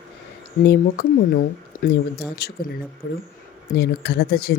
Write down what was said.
నీ ముఖమును నీవు దాచుకొనినప్పుడు నేను కలత.